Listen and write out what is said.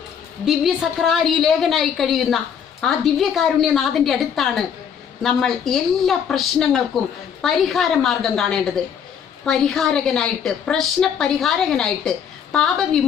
ദിവ്യ സക്രാരി ലേഖനായി കഴിയുന്ന ആ ദിവ്യകാരുണ്യനാഥന്റെ അടുത്താണ് നമ്മൾ എല്ലാ പ്രശ്നങ്ങൾക്കും പരിഹാര മാർഗം കാണേണ്ടത്. പരിഹാരകനായിട്ട്, പ്രശ്ന പരിഹാരകനായിട്ട്, പാപ.